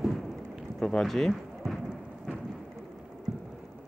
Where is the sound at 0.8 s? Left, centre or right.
Centre.